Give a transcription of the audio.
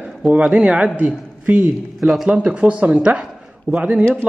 وبعدين يعدي في ال Atlantic fossa من تحت، وبعدين يطلع.